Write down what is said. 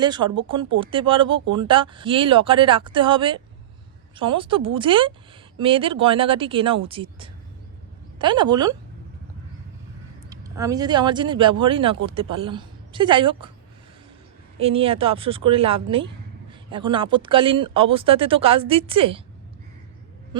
সর্বক্ষণ পরতে পারবো, কোনটা গিয়েই লকারে রাখতে হবে, সমস্ত বুঝে মেয়েদের গয়নাগাটি কেনা উচিত, তাই না বলুন? আমি যদি আমার জিনিস ব্যবহারই না করতে পারলাম, সে যাই হোক, এ নিয়ে এত আফসোস করে লাভ নেই। এখন আপৎকালীন অবস্থাতে তো কাজ দিচ্ছে।